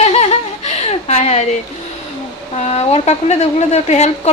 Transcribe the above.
হায় হায় রে, অর্পা খুলে দাও, খুলে দাও, একটু হেল্প।